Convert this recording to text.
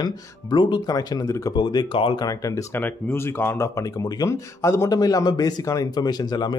Bluetooth connection வந்து இருக்க போகுது. Call connect and disconnect, music on off பண்ணிக்க முடியும். அது மட்டும் இல்லாமல் பேசிக்கான இன்ஃபர்மேஷன்ஸ் எல்லாமே.